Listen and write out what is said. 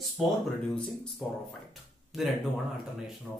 Spore producing sporophyte. ഇത് രണ്ടുമാണ് alternation of.